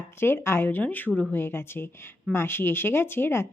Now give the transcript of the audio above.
রাত্রের আয়োজন শুরু হয়ে গেছে। মাসি এসে গেছে।